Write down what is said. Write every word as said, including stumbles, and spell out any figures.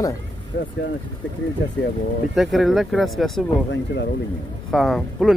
Kraska bitta krilkasi bor. Bitta krilda kraskasi bor. Rangchalar olingan. Ha, puli.